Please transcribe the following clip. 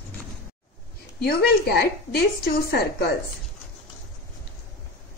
You will get these two circles.